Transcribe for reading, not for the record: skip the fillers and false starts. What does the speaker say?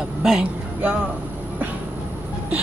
Banger, y'all.